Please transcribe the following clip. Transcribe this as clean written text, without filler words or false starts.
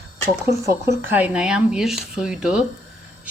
Fokur fokur kaynayan bir suydu.